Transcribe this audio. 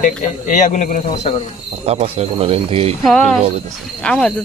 এই আগুনে কোনো সমস্যা করবে না। তাপ আছে এখন, আর এখান থেকেই পাওয়া যাইতেছে। আমার।